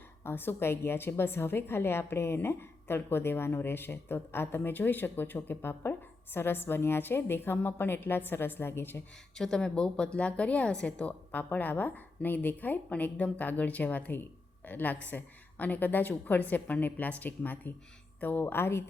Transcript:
સુકાઈ ગયા છે. બસ હવે ખાલી આપણે એને તડકો દેવાનો રહેશે. તો આ તમે જોઈ શકો છો કે પાપડ સરસ બન્યા છે, દેખાવમાં પણ એટલા જ સરસ લાગે છે. જો તમે બહુ પતલા કર્યા હશે તો પાપડ આવા નહીં દેખાય, પણ એકદમ કાગળ જેવા થઈ લાગશે અને કદાચ ઉખડશે પણ નહીં પ્લાસ્ટિકમાંથી. તો આ રીતે.